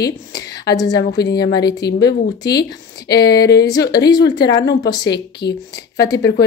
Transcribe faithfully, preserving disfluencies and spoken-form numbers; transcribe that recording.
Aggiungiamo quindi gli amaretti imbevuti, eh, risulteranno un po' secchi, infatti per quello.